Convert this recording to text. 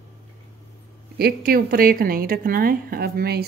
एक के ऊपर एक नहीं रखना है। अब मैं